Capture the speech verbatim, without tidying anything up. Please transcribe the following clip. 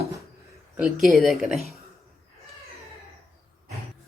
Click ചെയ്തേക്കണേ.